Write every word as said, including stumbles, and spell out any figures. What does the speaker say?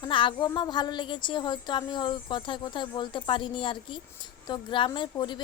মানে আগেও আমার ভালো লেগেছে, হয়তো আমি ওই কথায় কথায় বলতে পারিনি আর কি। তো গ্রামের পরিবেশ।